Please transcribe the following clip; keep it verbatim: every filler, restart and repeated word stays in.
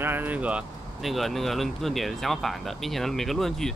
原来那个那个那个论论点是相反的，并且呢，每个论据。